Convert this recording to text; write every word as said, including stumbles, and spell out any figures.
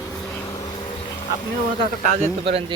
আপনিও মনে করেন একটা কাজ যেতে পারেন যে।